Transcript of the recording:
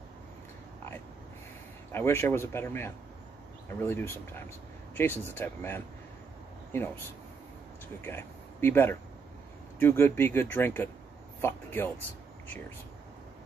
I wish I was a better man. I really do sometimes. Jason's the type of man. He knows. He's a good guy. Be better. Do good, be good, drink good. Fuck the guilds. Cheers.